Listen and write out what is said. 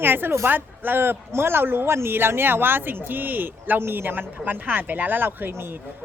ไงสรุปว่าเมื่อเรารู้วันนี้แล้วเนี่ยว่าสิ่งที่เรามีเนี่ยมันผ่านไปแล้วแล้วเราเคยมี